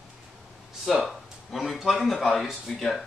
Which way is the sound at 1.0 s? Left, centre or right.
Centre.